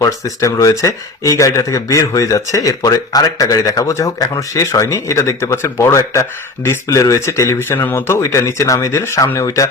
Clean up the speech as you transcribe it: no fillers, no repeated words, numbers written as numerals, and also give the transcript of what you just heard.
System রয়েছে। এই গাড়িটা থেকে বের হয়ে যাচ্ছে। এরপরে আরেকটা গাড়ি দেখাবো, যাই হোক এখনো শেষ হয়নি। এটা দেখতে পাচ্ছেন বড় একটা ডিসপ্লে রয়েছে টেলিভিশনের মতো, ওইটা নিচে নামিয়ে দিলে সামনে ওইটা।